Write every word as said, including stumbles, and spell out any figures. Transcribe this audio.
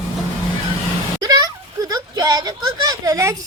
그럼 구독, 좋아요 꾹꾹 눌러주세요.